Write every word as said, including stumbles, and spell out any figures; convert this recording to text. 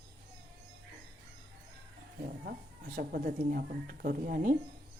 हे बघा, अशा पद्धतीने आपण करूया आणि.